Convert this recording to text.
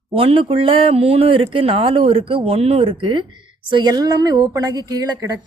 ஒன்றுக்குள்ளே 3 இருக்குது, 4 இருக்குது, 1 இருக்குது. ஸோ எல்லாமே ஓப்பன் ஆகி கீழே கிடக்கு.